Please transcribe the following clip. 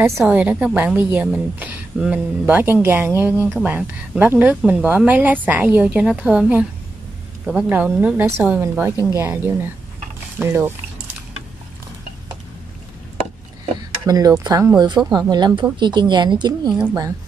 Đã sôi rồi đó các bạn, bây giờ mình bỏ chân gà nghe nha các bạn. Bắt nước mình bỏ mấy lá sả vô cho nó thơm ha. Rồi bắt đầu nước đã sôi mình bỏ chân gà vô nè. Mình luộc. Mình luộc khoảng 10 phút hoặc 15 phút cho chân gà nó chín nha các bạn.